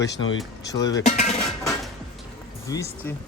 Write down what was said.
Обычный чоловік 200.